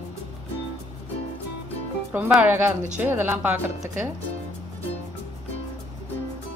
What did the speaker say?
ரொம்ப அழகாக இருந்துச்சு அதெல்லாம் பார்க்குறதுக்கு.